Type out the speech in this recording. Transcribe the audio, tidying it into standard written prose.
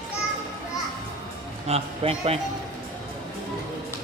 À, quen quen.